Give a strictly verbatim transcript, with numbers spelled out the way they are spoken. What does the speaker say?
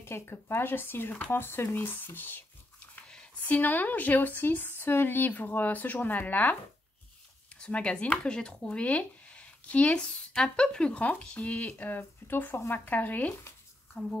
Quelques pages si je prends celui-ci. Sinon, j'ai aussi ce livre, ce journal-là, ce magazine que j'ai trouvé, qui est un peu plus grand, qui est euh, plutôt format carré, comme vous.